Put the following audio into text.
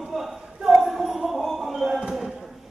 Dankzij kómme v'r op hoop aan de wense.